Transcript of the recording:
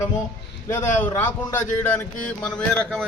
లేదా రాకుండా చేయడానికి మనం ఏ రకమైన.